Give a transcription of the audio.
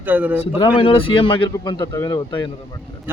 ಇದ್ದಾರೆ. ಸಿದ್ದರಾಮಯ್ಯನವರು ಸಿಎಂ ಆಗಿರ್ಬೇಕು ಅಂತ ತಾವೇನೋ ಒತ್ತಾಯ ಏನಾದ್ರು ಮಾಡ್ತಾರೆ?